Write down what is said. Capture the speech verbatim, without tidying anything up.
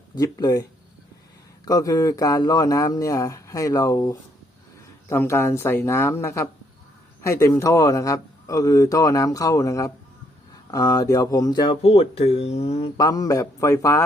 ยิบเลย ก็คือการล่อน้ำเนี่ยให้เรา ทำการใส่น้ำนะครับ ให้เต็มท่อนะครับ ก็คือท่อน้ำเข้านะครับ เดี๋ยวผมจะพูดถึงปั๊มแบบไฟฟ้า